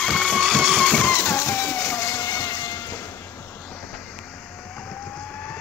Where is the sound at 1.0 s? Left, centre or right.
Left.